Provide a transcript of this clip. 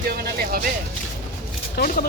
বানালে হবে।